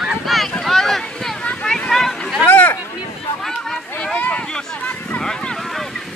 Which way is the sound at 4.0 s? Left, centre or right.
Left.